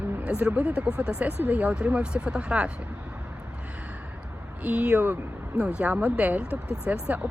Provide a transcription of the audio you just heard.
Зробити таку фотосесію, де я отримаю всі фотографії. І, ну, я модель, тобто це все.